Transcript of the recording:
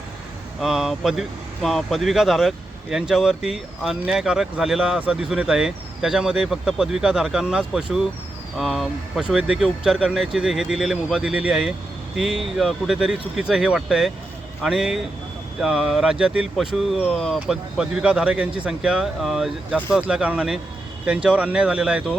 पदविकाधारक यांच्यावरती अन्यायकारक झालेला असा दिसून येत आहे. त्याच्यामध्ये फक्त पदविकाधारकांनाच पशुवैद्यकीय उपचार करण्याची जे हे दिलेले मुभा दिलेली आहे, ती कुठेतरी चुकीचं हे वाटतं आहे आणि राज्यातील पदविकाधारक यांची संख्या जास्त असल्याकारणाने त्यांच्यावर अन्याय झालेला आहे तो.